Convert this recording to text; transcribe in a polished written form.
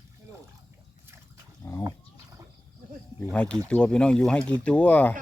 เอา อยู่ให้กี่ตัวพี่น้องอยู่ให้กี่ตัว